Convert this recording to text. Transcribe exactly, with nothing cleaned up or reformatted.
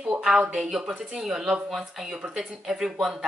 People out there, you're protecting your loved ones and you're protecting everyone that.